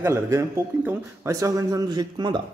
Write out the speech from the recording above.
Galera ganha pouco, então vai se organizando do jeito que mandar.